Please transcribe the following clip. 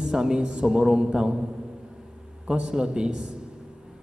आमी समोरमता. कसलो दीस?